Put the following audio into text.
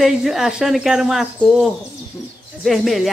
Achando que era uma cor vermelhada.